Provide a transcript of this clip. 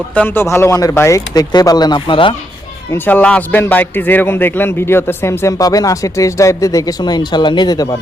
অত্যন্ত ভালো মানের বাইক, দেখতেই পারলেন আপনারা। ইনশাল্লাহ আসবেন, বাইকটি যেরকম দেখলেন ভিডিওতে সেম সেম পাবেন। আসে টেস্ট ড্রাইভ দিয়ে দেখে শুনে ইনশাল্লাহ নিয়ে যেতে পারবেন।